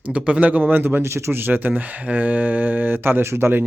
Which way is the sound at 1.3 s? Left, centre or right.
Right.